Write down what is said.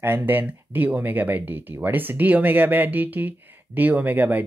And then d omega by dt. What is d omega by dt? D omega by